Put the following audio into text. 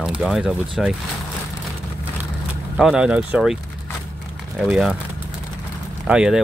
Guys, I would say. Oh no, no, sorry. There we are. Oh yeah, there.